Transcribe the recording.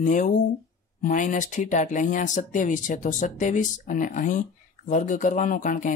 90 minus theta એટલે અહીંયા 27 છે તો 27 અને અહીં વર્ગ કરવાનો, કારણ કે.